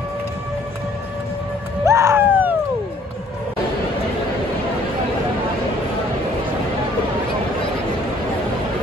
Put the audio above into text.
Woo!